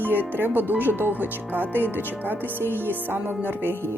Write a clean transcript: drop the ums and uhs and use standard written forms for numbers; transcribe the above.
треба дуже довго чекати і дочекатися її саме в Норвегії.